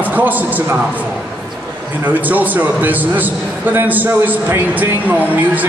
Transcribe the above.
Of course it's an art form. You know, it's also a business, but then so is painting or music.